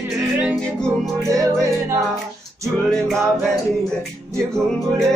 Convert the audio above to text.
Ngikhumbule wena, Thuli my baby, ngikhumbule.